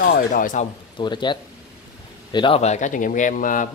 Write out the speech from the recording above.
Rồi xong, tôi đã chết. Thì đó là về cái trải nghiệm game.